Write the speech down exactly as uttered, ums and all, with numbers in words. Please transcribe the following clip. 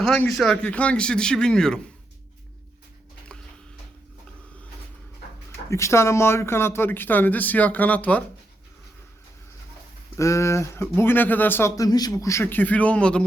Hangisi erkek, hangisi dişi bilmiyorum. İki tane mavi kanat var, iki tane de siyah kanat var. Ee, bugüne kadar sattığım hiçbir kuşa kefil olmadım.